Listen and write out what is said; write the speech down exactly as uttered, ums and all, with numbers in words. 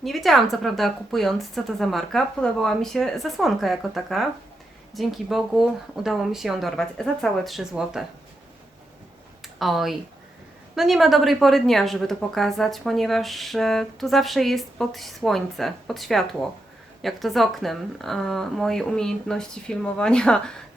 Nie wiedziałam, co prawda, kupując, co to za marka. Podobała mi się zasłonka jako taka. Dzięki Bogu udało mi się ją dorwać za całe trzy złote. Oj. No nie ma dobrej pory dnia, żeby to pokazać, ponieważ e, tu zawsze jest pod słońce, pod światło. Jak to z oknem. A moje umiejętności filmowania.